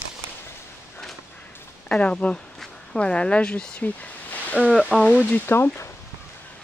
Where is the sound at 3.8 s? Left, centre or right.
Left.